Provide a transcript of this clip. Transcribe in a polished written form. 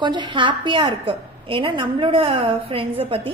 கொஞ்சம் ஹாப்பியாக இருக்குது. ஏன்னா நம்மளோட ஃப்ரெண்ட்ஸை பற்றி.